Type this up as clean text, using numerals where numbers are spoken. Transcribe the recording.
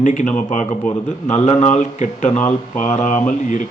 இன்னைக்கு நம்ம பார்க்க போகிறது நல்ல நாள் கெட்ட நாள் பாராமல்.